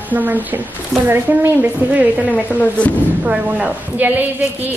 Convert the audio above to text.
No manchen. Bueno, déjenme investigo y ahorita le meto los dulces por algún lado. Ya le hice aquí.